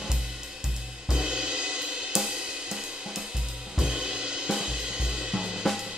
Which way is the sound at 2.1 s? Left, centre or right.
Centre.